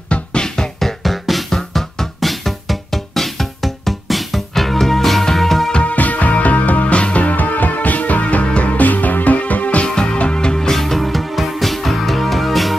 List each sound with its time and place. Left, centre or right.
0.1 s music: left
0.6 s music: centre
5.7 s music: left
5.9 s music: left
8.7 s music: left
9.8 s music: centre
10.1 s music: left
10.8 s music: centre